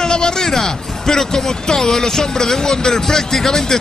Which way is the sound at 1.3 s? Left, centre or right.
Left.